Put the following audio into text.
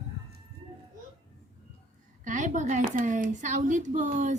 काय बघायचं आहे? सावलीत बस.